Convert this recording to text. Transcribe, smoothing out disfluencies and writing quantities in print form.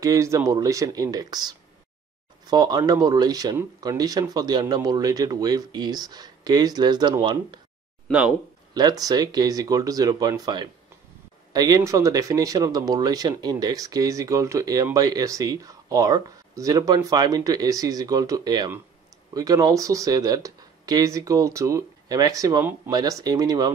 K is the modulation index. For undermodulation, condition for the undermodulated wave is K is less than 1. Now let's say K is equal to 0.5. Again, from the definition of the modulation index, K is equal to AM by AC, or 0.5 into AC is equal to AM. We can also say that K is equal to a maximum minus a minimum.